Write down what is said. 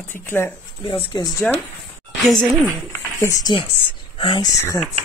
Atik'le biraz gezeceğim. Gezelim mi? Gezeceğiz. Hay schat.